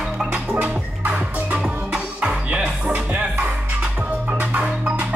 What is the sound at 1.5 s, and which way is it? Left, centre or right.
Music, centre.